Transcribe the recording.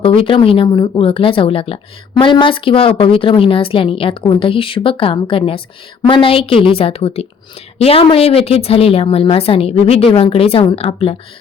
पवित्र महिना म्हणून ओळखला जाऊ लागला. मलमास किंवा अपवित्र महिना असल्याने यात कोणतंही शुभ काम करण्यास मनाई केली जात होती. यामुळे व्यथित झालेल्या मलमासाने विविध देवांकडे जाऊन आपला